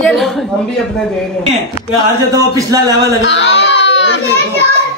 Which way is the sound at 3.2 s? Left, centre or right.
Left.